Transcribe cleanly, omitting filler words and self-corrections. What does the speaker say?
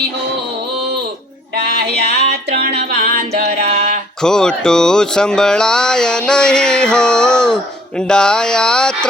હો, ડાહ્યા ત્રણ વાંદરા. ખોટું સંભળાય નહીં હો, ડાયા.